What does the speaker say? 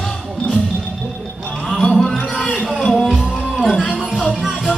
เอาแล้วครับโอ้โห เจ้านายมึงตบหน้าเจ้า